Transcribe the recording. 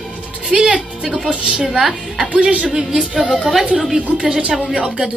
Chwilę tego powstrzyma, a później, żeby mnie sprowokować, robi głupie rzeczy albo mnie obgaduje.